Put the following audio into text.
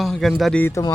Ganda dito mga.